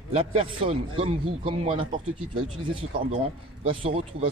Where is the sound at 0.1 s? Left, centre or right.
Centre.